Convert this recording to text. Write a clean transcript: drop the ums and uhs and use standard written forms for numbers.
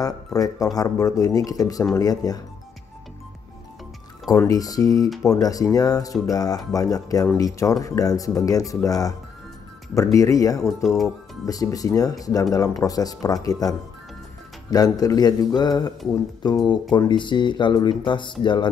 Proyek Tol Harbor ini kita bisa melihat ya, kondisi pondasinya sudah banyak yang dicor dan sebagian sudah berdiri ya, untuk besi-besinya sedang dalam proses perakitan. Dan terlihat juga untuk kondisi lalu lintas jalan.